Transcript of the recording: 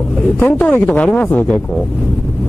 転倒歴とかあります？結構。